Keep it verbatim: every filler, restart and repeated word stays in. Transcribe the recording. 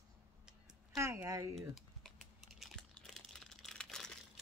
Hi, how are you?